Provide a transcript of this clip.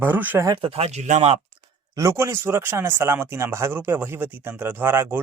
ભરૂચ શહેર તથા જિલ્લામાં લોકોની સુરક્ષા અને સલામતીના ભાગરૂપે વહીવટી તંત્ર દ્વારા.